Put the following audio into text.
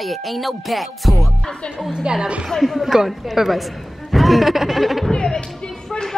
Ain't no back talk. All together. Go on, bye bye.